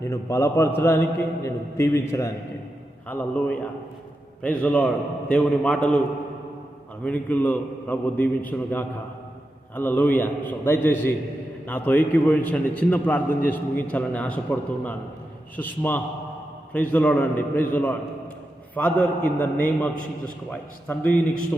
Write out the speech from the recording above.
నేను బలపరచడానికి, నేను దీవించడానికి. హల్లెలూయా, Praise Lord. దేవుని మాటలు మన వినికిల్లో ప్రభు దీవించును గాక. హల్లెలూయా. సో దయచేసి నాతో ఏకీభవించండి. చిన్న ప్రార్థన చేసి ముగించాలని ఆశపడుతున్నాను. సుష్మా, praise the lord అండి. Praise the Lord. Father, in the name of Jesus Christ, తండ్రి, నీకు.